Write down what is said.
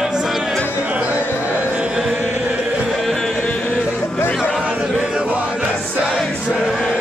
We gotta be the one that saves me.